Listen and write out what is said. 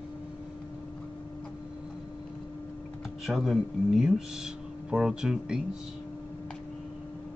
Sheldon Neuse, 402 A's.